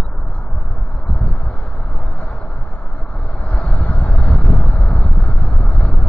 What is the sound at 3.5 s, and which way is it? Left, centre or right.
Vehicle, left.